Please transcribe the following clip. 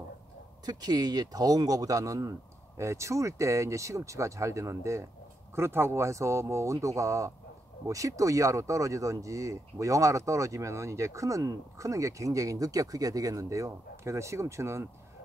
특히 이제 더운 거보다는 추울 때 이제 시금치가 잘 되는데, 그렇다고 해서 뭐 온도가 뭐 10도 이하로 떨어지든지 뭐 영하로 떨어지면은 이제 크는 게 굉장히 늦게 크게 되겠는데요. 그래서 시금치는